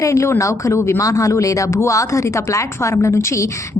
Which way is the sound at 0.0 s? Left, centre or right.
Left.